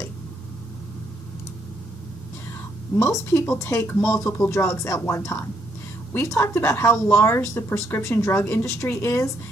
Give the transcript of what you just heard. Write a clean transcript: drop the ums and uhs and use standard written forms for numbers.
Most people take multiple drugs at one time. We've talked about how large the prescription drug industry is.